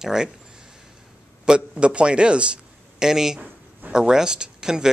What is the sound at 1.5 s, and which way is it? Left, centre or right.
A man's voice, right.